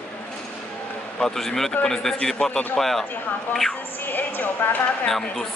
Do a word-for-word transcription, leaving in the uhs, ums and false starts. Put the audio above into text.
patruzeci de minute până se deschide poarta, după aia ne-am dus.